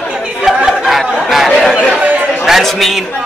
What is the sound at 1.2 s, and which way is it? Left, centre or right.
Speech, centre.